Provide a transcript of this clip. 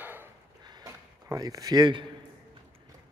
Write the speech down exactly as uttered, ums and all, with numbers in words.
Quite a few.